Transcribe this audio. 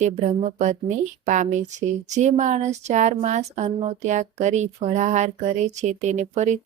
તે બ્રહ્મપદને પામે છે. જે માણસ 4 માસ અન્નનો ત્યાગ કરી ફળાહાર કરે છે તેને ફરીથી